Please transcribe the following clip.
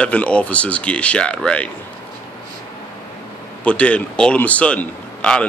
11 officers get shot, right? But then all of a sudden, out of